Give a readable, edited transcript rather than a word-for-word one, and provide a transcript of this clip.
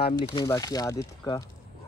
नाम लिखने बाकी आदित्य का।